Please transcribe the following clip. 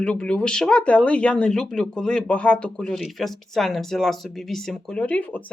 Люблю вишивати, але я не люблю, коли багато кольорів. Я спеціально взяла собі 8 кольорів. Оце.